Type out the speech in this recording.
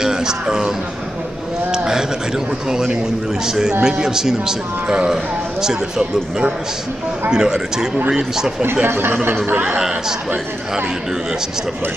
Asked. I don't recall anyone really saying. Maybe I've seen them say they felt a little nervous, you know, at a table read and stuff like that. But none of them have really asked, like, how do you do this and stuff like